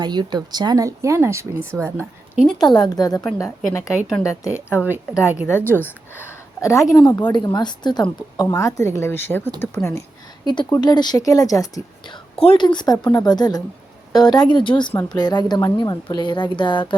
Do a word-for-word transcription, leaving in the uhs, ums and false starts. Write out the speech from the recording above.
YouTube channel ಯಾನ್ ಅಶ್ವಿನಿ ಸುವರ್ಣ. ಇನಿತ ಲಾಗ್ದಾದ ಪಂಡ ಎನ್ನ ಕೈಟುಂಡತೆ ಅವೇ ರಾಗಿದ ಜ್ಯೂಸ್. ರಾಗಿ ನಮ್ಮ ಬಾಡಿಗೆ ಮಸ್ತ್ ತಂಪು, ಅವು ಮಾತೆರೆಗ್ಲ ವಿಷಯ ಗೊತ್ತುಪ್ಪುನನೆ. ಇತ್ತೆ ಕುಡ್ಲಡ್ ಶೆಕೆಲ ಜಾಸ್ತಿ. ಕೋಲ್ಡ್ ಡ್ರಿಂಕ್ಸ್ ಪರ್ಪುನ ಬದಲು ರಾಗಿದ ಜ್ಯೂಸ್ ಮನ್ಪುಲೆ, ರಾಗಿದ ಮಣ್ಣಿ ಮನ್ಪುಲೆ, ರಾಗಿದ.